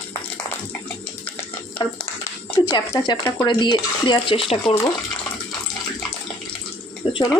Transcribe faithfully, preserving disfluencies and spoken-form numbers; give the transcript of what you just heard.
আর একটু চ্যাপটা চ্যাপটা করে দিয়ে দেওয়ার চেষ্টা করব। তো চলুন।